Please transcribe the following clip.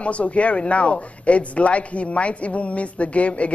Also hearing now, it's like he might even miss the game against.